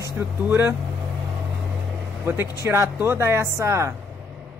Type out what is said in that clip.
Estrutura. Vou ter que tirar toda essa.